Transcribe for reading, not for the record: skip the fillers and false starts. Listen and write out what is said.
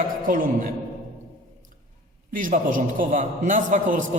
Kolumny. Liczba porządkowa, nazwa korespondencji.